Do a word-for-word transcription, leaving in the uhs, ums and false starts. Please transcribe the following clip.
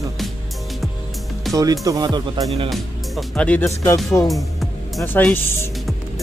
No. Solid to mga tol, puntahan nyo na lang. Adidas Cloudfoam na size.